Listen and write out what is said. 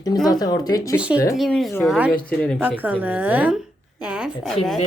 Şeklimiz zaten ortaya Bir çıktı. Şöyle şeklimiz var. gösterelim Bakalım. şeklimizi. Evet, Evet, şimdi.